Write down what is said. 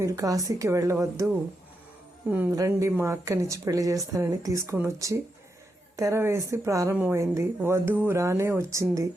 మీరు కాశీకి వెళ్ళవద్దు, రండి మా అక్కనిచ్చి పెళ్లి చేస్తానని తీసుకొని వచ్చి తెర వేసి ప్రారంభమైంది. వధువు రానే వచ్చింది.